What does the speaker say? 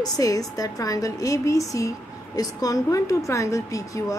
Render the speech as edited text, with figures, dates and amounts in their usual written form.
It says that triangle ABC is congruent to triangle PQR.